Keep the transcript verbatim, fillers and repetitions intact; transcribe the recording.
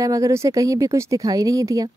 मगर उसे कहीं भी कुछ दिखाई नहीं दिया।